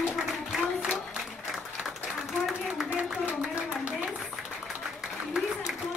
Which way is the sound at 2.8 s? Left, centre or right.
Right.